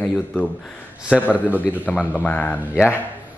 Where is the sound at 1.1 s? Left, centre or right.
Centre.